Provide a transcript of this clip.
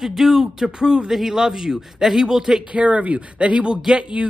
To do to prove that he loves you, that he will take care of you, that he will get you.